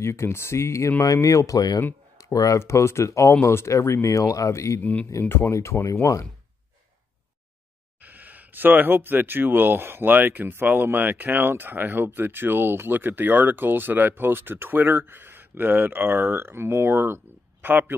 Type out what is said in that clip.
You can see in my meal plan where I've posted almost every meal I've eaten in 2021. So I hope that you will like and follow my account. I hope that you'll look at the articles that I post to Twitter that are more popular.